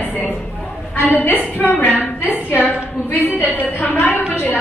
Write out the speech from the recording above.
Under this program, this year we visited the Dhamrai Upazila.